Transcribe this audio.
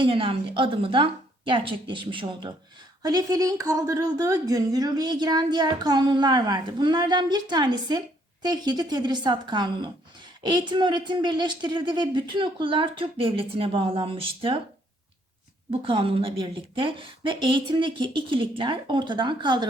En önemli adımı da gerçekleşmiş oldu. Halifeliğin kaldırıldığı gün yürürlüğe giren diğer kanunlar vardı. Bunlardan bir tanesi Tevhid-i Tedrisat Kanunu. Eğitim öğretim birleştirildi ve bütün okullar Türk Devleti'ne bağlanmıştı bu kanunla birlikte ve eğitimdeki ikilikler ortadan kaldırıldı.